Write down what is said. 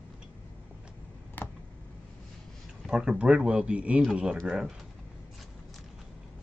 Parker Bridwell, the Angels autograph.